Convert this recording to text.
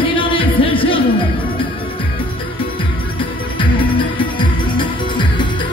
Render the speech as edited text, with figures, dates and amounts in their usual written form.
Dîlanê serçava.